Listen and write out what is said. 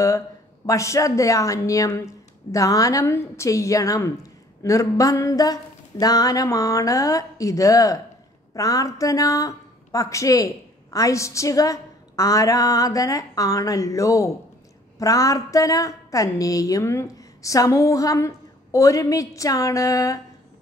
ഭക്ഷ്യധാന്യം ദാനം ചെയ്യണം. നിർബന്ധ ദാനമാണ് ഇത്. പ്രാർത്ഥന പക്ഷേ ഐച്ഛിക ആരാധന ആണല്ലോ. പ്രാർത്ഥന തന്നെയും സമൂഹം ഒരുമിച്ചാണ്.